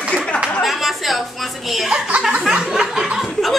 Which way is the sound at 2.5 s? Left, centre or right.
Centre.